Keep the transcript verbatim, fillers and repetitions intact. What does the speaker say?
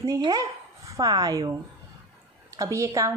कितनी है? फाइव। अभी ये काउंट।